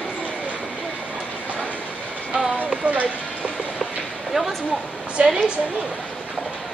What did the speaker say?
哦，过来。你要问什么？谁嘞？谁嘞？